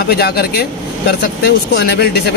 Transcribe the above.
पे जा करके कर सकते हैं, उसको एनेबल डिसेबल।